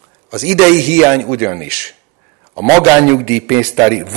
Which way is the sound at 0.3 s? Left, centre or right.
Centre.